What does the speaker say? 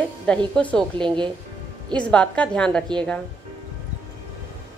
दही को सोख लेंगे, इस बात का ध्यान रखिएगा।